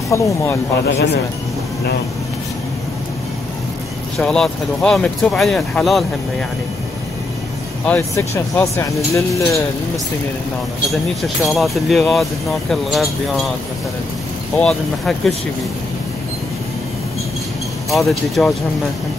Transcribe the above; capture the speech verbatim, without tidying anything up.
خلو مال هذا غنم. نعم. شغلات حلوة، ها مكتوب عليها الحلال همه يعني. هاي ال section خاص يعني للمسلمين هنا. هذنيك الشغلات اللي غاد هناك الغير ديانات مثلا. هو هذا المحل كل شيء بيه. هذا الدجاج همه.